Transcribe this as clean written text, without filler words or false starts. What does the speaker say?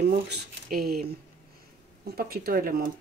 Un poquito de lemon.